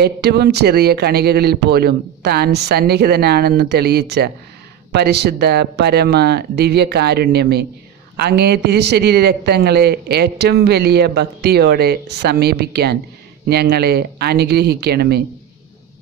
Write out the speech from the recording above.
ഏറ്റവും ചെറിയ കണികകളിൽ പോലും താൻ സന്നിഹിതനാണെന്ന് തെളിയിച്ച പരിശുദ്ധ പരമ ദിവ്യകാരുണ്യമേ, അങ്ങേ തിരുശരീര രക്തങ്ങളെ ഏറ്റവും വലിയ ഭക്തിയോടെ സമീപിക്കാൻ ഞങ്ങളെ അനുഗ്രഹിക്കണമേ.